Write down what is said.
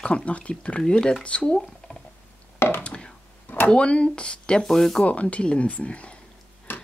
Kommt noch die Brühe dazu und der Bulgur und die Linsen.